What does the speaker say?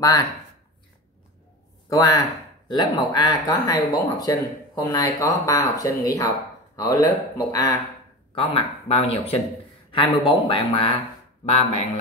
3. Câu A, lớp 1A có 24 học sinh, hôm nay có 3 học sinh nghỉ học, hỏi lớp 1A có mặt bao nhiêu học sinh? 24 bạn mà 3 bạn.